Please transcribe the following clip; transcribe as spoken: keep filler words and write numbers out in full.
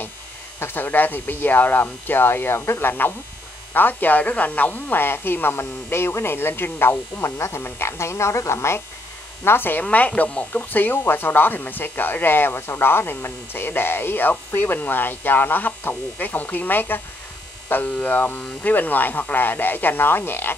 Thật sự ra thì bây giờ là trời rất là nóng. Đó, trời rất là nóng mà khi mà mình đeo cái này lên trên đầu của mình đó, thì mình cảm thấy nó rất là mát. Nó sẽ mát được một chút xíu và sau đó thì mình sẽ cởi ra, và sau đó thì mình sẽ để ở phía bên ngoài cho nó hấp thụ cái không khí mát á, từ um, phía bên ngoài, hoặc là để cho nó nhả.